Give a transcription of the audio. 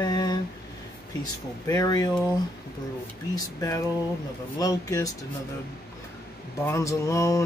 Peaceful Burial, Brutal Beast Battle, another Locust, another Bonds Alone.